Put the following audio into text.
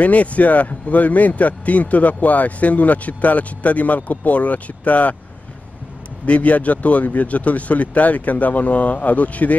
Venezia probabilmente ha attinto da qua, essendo una città, la città di Marco Polo, la città dei viaggiatori, viaggiatori solitari che andavano ad occidente.